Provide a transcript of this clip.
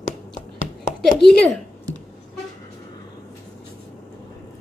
Sedap gila.